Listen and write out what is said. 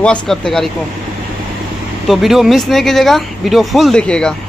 Wash करते हैं गाड़ी को। तो वीडियो मिस नहीं कीजिएगा, वीडियो फुल देखिएगा।